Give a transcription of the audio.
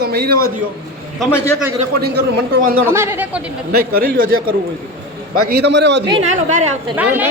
તમે એ રહેવા દ્યો. તમે જે કંઈક રેકોર્ડિંગ કરવું, મને કોઈ વાંધો નથી. અમારે રેકોર્ડિંગ નથી. નહીં, કરી લ્યો જે કરવું હોય તે. બાકી એ તમે રહેવા દ્યો. બેન, હાલો બારે આવતા. બહાર.